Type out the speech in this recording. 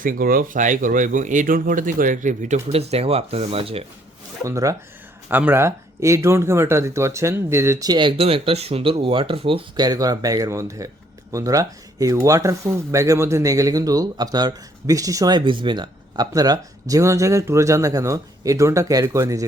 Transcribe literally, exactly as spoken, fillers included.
করবো, ফ্লাই করবো এবং এই ড্রোন ক্যামেরাতে করে একটি ভিডিও ফুটেজ দেখাবো আপনাদের মাঝে। বন্ধুরা, আমরা এই ড্রোন ক্যামেরাটা দেখতে পাচ্ছেন, দিয়ে দিচ্ছি একদম একটা সুন্দর ওয়াটারপ্রুফ ক্যারি করা ব্যাগের মধ্যে। বন্ধুরা, এই ওয়াটারপ্রুফ ব্যাগের মধ্যে নিয়ে গেলে কিন্তু আপনার বৃষ্টির সময় ভিজবে না। আপনারা যে কোনো জায়গায় ট্যুরে যান না কেন, এই ড্রোনটা ক্যারি করে নিয়ে যেতে।